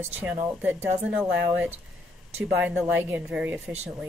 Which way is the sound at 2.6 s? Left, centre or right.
Right.